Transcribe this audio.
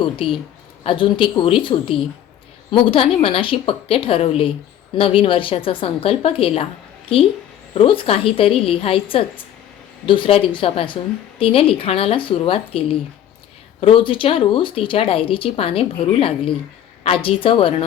होती. अजून ती कोरीच होती. मुग्धाने मनाशी पक्के ठरवले. नवीन वर्षाचा संकल्प केला की रोज काहीतरी लिहायचंच. दुसऱ्या दिवसापासून तिने लिखाणाला सुरुवात केली. रोजच्या रोज तिच्या डायरीची पाने भरू लागली. आजीचं वर्णन.